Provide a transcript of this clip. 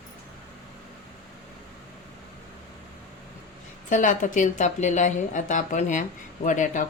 चला, आता तेल तापलेलं आहे. आता आपण ह्या वड्या टाकू.